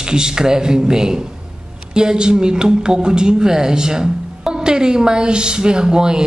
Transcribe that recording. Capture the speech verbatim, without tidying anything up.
Que escrevem bem e admito um pouco de inveja. Não terei mais vergonha.